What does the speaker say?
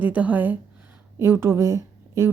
দিতে হয় ইউটিউবে।